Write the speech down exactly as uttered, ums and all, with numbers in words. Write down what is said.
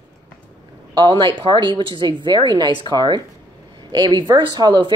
All Night Party, which is a very nice card. A reverse holo.